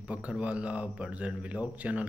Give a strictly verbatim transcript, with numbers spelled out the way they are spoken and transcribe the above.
Pakharwala birds and vlog channel.